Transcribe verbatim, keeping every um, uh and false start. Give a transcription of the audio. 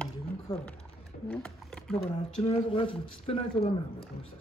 時間かかるんだよ。だからあっちのやつ、おやつ釣ってないとダメなんだよ、この人たち。